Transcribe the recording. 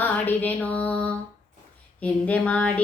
ಮಾಡಿದೆನೋ, ಹಿಂದೆ ಮಾಡಿ.